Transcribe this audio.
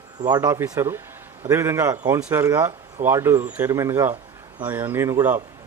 Ward officer, అదేవిధంగా కౌన్సిలర్గా, ward చైర్మన్గా నేను కూడా.